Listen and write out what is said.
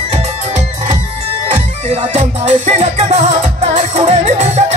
تیرا جاندا اے تلکدا پیر کڑے نی۔